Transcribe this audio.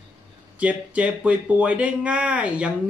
เจ็บเจ็บป่วยป่วยได้ง่ายอย่าง